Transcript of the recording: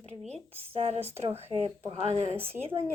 Привіт! Зараз трохи погане освітлення.